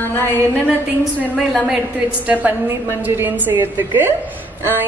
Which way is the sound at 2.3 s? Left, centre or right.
Right.